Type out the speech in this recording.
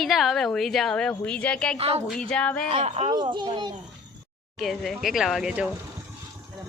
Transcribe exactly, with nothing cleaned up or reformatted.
જા હવે, હુઈ જા હવે, હુઈ જા, ક્યાંક તો હુઈ જા હવે. કે છે કેટલા વાગે જો.